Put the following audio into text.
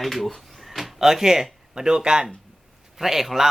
อยู่ โอเค มาดูกัน พระเอกของเรา